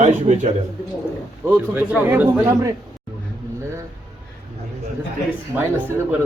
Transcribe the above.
काय शुभेच्छा द्याल? हो संतोषराव, स्माईल असते तर बरं.